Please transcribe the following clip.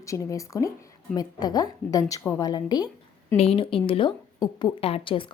మిర్చిని వేసుకొని మెత్తగా దంచుకోవాలండి. నేను ఇందులో ఉప్పు యాడ్ చేసుకో.